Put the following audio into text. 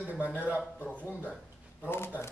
De manera profunda, pronta.